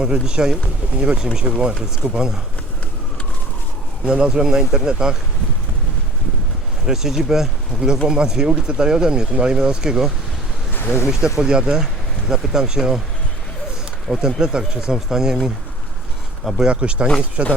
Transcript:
Może dzisiaj nie będzie mi się wyłączyć skubana. Znalazłem na internetach, że siedzibę Glovo ma dwie ulice dalej ode mnie, tu na Limanowskiego. Więc myślę, podjadę, zapytam się o ten plecak, czy są w stanie mi albo jakoś taniej sprzedać.